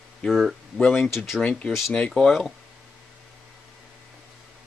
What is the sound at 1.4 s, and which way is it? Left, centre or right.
Speech, left.